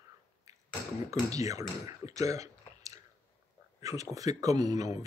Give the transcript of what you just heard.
Comme dit l'auteur, les choses qu'on fait comme on a envie.